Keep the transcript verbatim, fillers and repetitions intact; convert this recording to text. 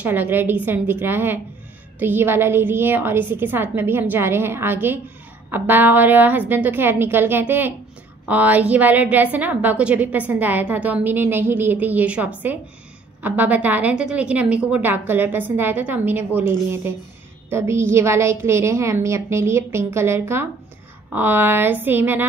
अच्छा लग रहा है, डिसेंट दिख रहा है, तो ये वाला ले लिए। और इसी के साथ में भी हम जा रहे हैं आगे। अब्बा और हस्बैंड तो खैर निकल गए थे। और ये वाला ड्रेस है ना, अब्बा को जब भी पसंद आया था तो अम्मी ने नहीं लिए थे ये शॉप से, अब्बा बता रहे थे तो, लेकिन अम्मी को वो डार्क कलर पसंद आया था तो अम्मी ने वो ले लिए थे। तो अभी ये वाला एक ले रहे हैं अम्मी अपने लिए पिंक कलर का, और सेम है ना।